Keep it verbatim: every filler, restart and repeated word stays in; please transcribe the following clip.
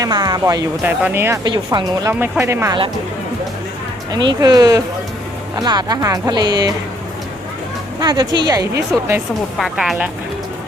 มาบ่อยอยู่แต่ตอนนี้ไปอยู่ฝั่งนู้นแล้วไม่ค่อยได้มาแล้ว อันนี้คือ ตลาดอาหารทะเล น่าจะที่ใหญ่ที่สุดในสมุทรปราการแล้ว